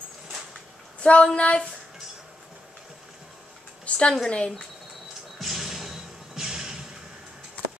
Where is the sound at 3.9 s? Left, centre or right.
Left.